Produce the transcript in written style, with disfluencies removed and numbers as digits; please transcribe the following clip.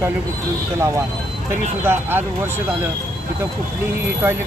Toilet उचलून तिथं लावा. तरीसुद्धा आज वर्ष झालं, तिथं कुठलीही ई टॉयलेट.